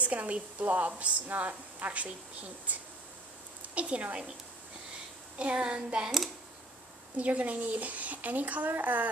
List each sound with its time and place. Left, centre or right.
0.0 s a woman's voice: right
5.4 s a woman's voice: right
7.2 s a woman's voice: right